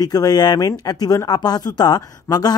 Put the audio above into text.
යෑමෙන් ඇතිවන අපහසුතා මග.